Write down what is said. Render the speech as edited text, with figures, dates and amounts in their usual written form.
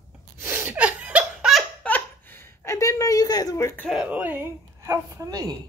I didn't know you guys were cuddling. How funny.